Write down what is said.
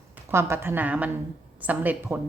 ความปรารถนามันสำเร็จผล